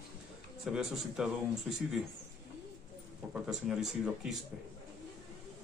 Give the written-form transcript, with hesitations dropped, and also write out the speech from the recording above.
Se había suscitado un suicidio por parte del señor Isidro Quispe.